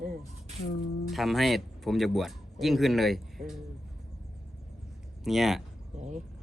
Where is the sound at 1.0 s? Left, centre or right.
Centre.